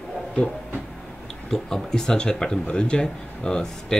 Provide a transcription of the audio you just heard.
तो अब इस साल शायद पैटर्न बदल जाए।